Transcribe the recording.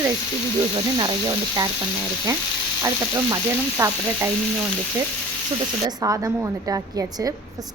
Recipe videos வந்து நிறைய வந்து ஷேர் பண்ணியிருக்கேன். அதுக்கப்புறம் மத்தியானம் சாப்பிட்ற டைமிங்கும் வந்துச்சு. சுட சுட சாதமும் வந்துட்டு ஆக்கியாச்சு. ஃபஸ்ட்.